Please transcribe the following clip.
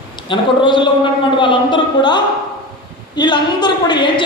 వెనకటి రోజుల్లో ఉన్నటువంటి వాళ్ళందరూ కూడా, వీళ్ళందరూ కూడా ఏం